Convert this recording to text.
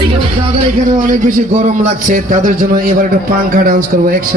যাদের এখানে অনেক বেশি গরম লাগছে তাদের জন্য এবার একটু পাংখা ডান্স করবো একসাথে।